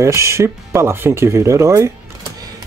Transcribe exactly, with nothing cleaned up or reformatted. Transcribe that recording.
Ash, Palafin que vira herói.